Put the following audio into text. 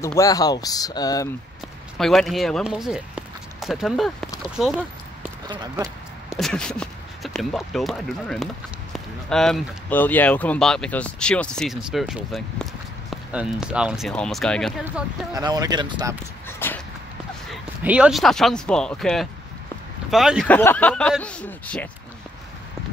The warehouse. We went here, when was it? September? October? I don't remember. September, October, I don't remember. Well, yeah, we're coming back because she wants to see some spiritual thing. And I want to see the homeless guy again. And I want to get him stabbed. He just our transport, okay? Fine, you can walk home then. Shit.